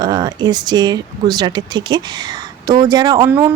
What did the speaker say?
এসছে গুজরাটের থেকে। তো যারা অন্য।